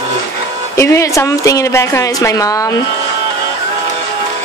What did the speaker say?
If you hear something in the background, it's my mom.